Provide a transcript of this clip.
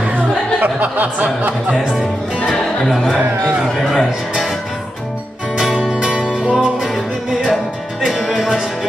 That sounded fantastic. In my mind, thank you very much. Oh, when you lit me up. Thank you very much for doing.